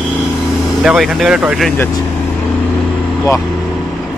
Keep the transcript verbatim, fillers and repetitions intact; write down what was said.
দেখো এখান থেকে একটা টয় ট্রেন যাচ্ছে, বাহ।